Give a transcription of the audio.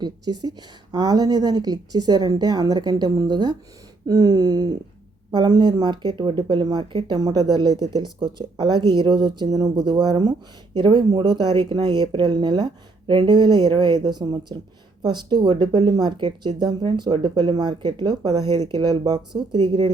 Click చేసి all అనే దాన్ని క్లిక్ చేశారంటే అందరికంటే ముందుగా Palamaner market, Vaddipalli market tomato ధరలు అయితే తెలుసుకోవచ్చు. అలాగే ఈరోజు వచ్చిందను బుధవారము 23వ తారీఖున ఏప్రిల్ నెల 2025 సంవత్సరం. ఫస్ట్ వడ్డిపల్లి మార్కెట్ చూద్దాం ఫ్రెండ్స్. వడ్డిపల్లి మార్కెట్లో 15 కిలోల బాక్సు 3 గ్రేడ్.